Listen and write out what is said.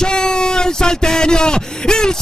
El salteño. El